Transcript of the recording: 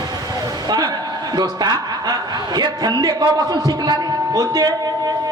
दोस्ता, हे धंदे कवापासून शिकला रे? कोणते?